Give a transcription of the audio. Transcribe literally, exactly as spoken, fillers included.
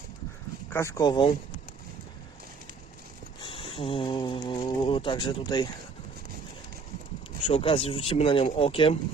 Kaszkową. Uuu, także tutaj przy okazji rzucimy na nią okiem.